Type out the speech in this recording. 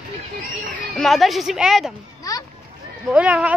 ما أقدرش اسيب آدم. بقول أنا.